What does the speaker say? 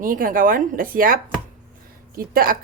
Ni kawan-kawan dah siap. Kita